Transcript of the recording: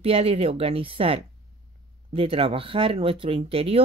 Limpiar y reorganizar, de trabajar nuestro interior.